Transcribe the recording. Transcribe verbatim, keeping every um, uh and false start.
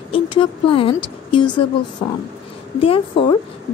into a plant usable form. Therefore,